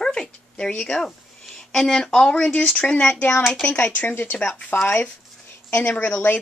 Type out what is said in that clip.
Perfect. There you go. And then all we're going to do is trim that down. I think I trimmed it to about 5. And then we're going to lay